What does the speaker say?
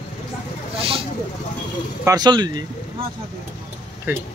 Parcel दीजिए। ठीक।